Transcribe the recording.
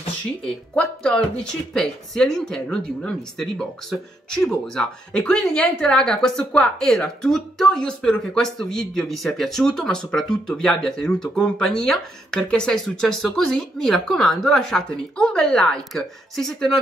E 14 pezzi all'interno di una mystery box cibosa. E quindi niente raga, questo qua era tutto. Io spero che questo video vi sia piaciuto, ma soprattutto vi abbia tenuto compagnia, perché se è successo così, mi raccomando, lasciatemi un bel like. Se siete nuovi